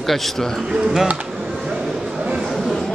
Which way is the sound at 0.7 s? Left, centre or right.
Centre.